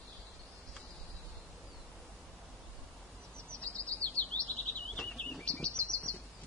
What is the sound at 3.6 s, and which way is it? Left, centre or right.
Chirp, left.